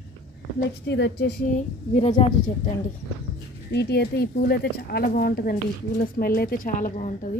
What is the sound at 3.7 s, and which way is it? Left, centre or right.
Speech, left.